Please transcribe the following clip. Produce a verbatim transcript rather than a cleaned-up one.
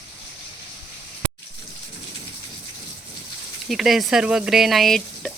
इकडे हे सर्व ग्रेनाईट.